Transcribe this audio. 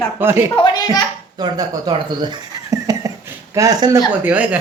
कुठली भवानी आहे का? तोंड दाखव, तोंड तुझं. काय असेल लपवते होय का?